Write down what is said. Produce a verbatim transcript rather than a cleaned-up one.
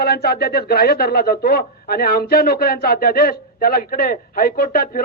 अध्यादेश ग्राह्य धरला जातो आणि आमच्या नोकऱ्यांचा अध्यादेश त्याला इकडे हायकोर्टात.